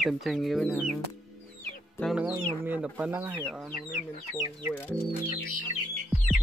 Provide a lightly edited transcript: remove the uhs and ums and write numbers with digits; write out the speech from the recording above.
តែចេះងាវណាហ្នឹងចឹងហ្នឹងហើយខ្ញុំមានតែប៉ុណ្្នឹងហើយក្នុងនេះមានពងមួយហើយ។